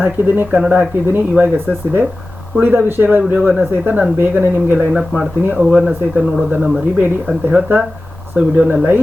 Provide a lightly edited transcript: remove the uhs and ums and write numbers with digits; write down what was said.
ಹಾಕಿದ್ದೀನಿ, ಕನ್ನಡ ಹಾಕಿದ್ದೀನಿ, ಇವಾಗ SS ಇದೆ. ಉಳಿದ ವಿಷಯಗಳ ವಿಡಿಯೋಗಳನ್ನು ಸಹಿತ ನಾನು ಬೇಗನೆ ನಿಮಗೆ ಲೈನ್ ಅಪ್ ಮಾಡ್ತೀನಿ. ಅವುಗಳನ್ನ ಸಹಿತ ನೋಡೋದನ್ನು ಮರಿಬೇಡಿ ಅಂತ ಹೇಳ್ತಾ, ಸೊ ವಿಡಿಯೋನ ಲೈಕ್.